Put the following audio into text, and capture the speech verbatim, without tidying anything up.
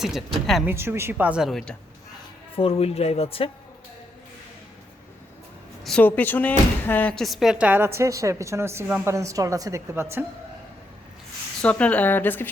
Seated. হ্যাঁ, Mitsubishi Pajero এটা, four wheel drive আছে। সো পেছনে হ্যাঁ, একটা স্পেয়ার টায়ার আছে, সে পেছনে still bumper installed আছে, দেখতে পাচ্ছেন। সো আপনার ডেসক্রিপশন।